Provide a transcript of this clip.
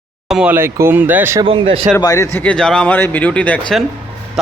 আসসালামু আলাইকুম। দেশ এবং দেশের বাইরে থেকে যারা আমার এই ভিডিওটি দেখছেন,